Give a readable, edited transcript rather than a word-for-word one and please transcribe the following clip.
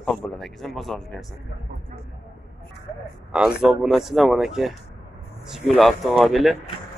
Xo'p bo'ladi, akajon, bozoringiz bersin. Aziz obunachilar, manaki Jiguli avtomobili.